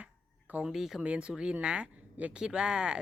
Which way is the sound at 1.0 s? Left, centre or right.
Centre.